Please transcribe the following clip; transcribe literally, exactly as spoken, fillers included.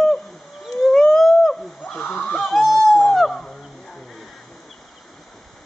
Because this is a much better environment for it.